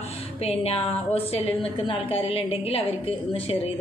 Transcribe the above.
പിന്നെ ഹോസ്റ്റലിൽ നിൽക്കുന്ന ആൾക്കാരെല്ലാം ഉണ്ടെങ്കിൽ അവർക്ക് ഒന്ന് ഷെയർ ചെയ്ത്.